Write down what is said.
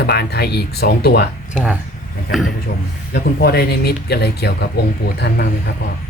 บาลไทยอีก 2 ตัว ใช่ นะครับท่านผู้ชม แล้วคุณพ่อได้นิมิตอะไรเกี่ยวกับองค์ปู่ท่านบ้างไหมครับพ่อ?